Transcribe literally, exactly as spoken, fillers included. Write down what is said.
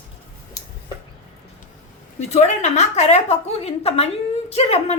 ఇది చూడండి అమ్మా, కరివేపాకు ఇంత మంచి రెమ్మ.